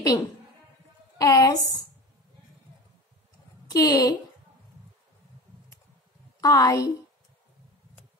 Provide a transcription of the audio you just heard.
S K I.